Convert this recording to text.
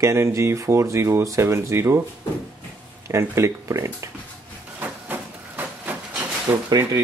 Canon G4070 and click print. So printer